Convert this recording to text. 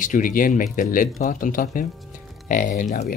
Extrude again, make the lid part on top here. And now we